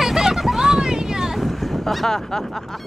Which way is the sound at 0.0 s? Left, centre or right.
Centre.